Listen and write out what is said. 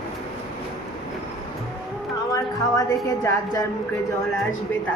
আমার খাওয়া দেখে যার যার মুখে জল আসবে।